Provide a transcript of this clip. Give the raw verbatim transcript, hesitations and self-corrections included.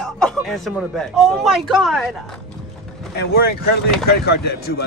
And some on the back. so. Oh my God. And we're incredibly in credit card debt too, by